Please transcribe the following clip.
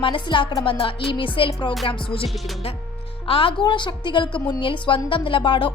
മനസ്സിലാക്കണമെന്ന് ഈ missile programme സൂചിപ്പിക്കുന്നുണ്ട്. ആഗോള ശക്തികൾക്ക് മുന്നിൽ സ്വന്തം നിലപാട്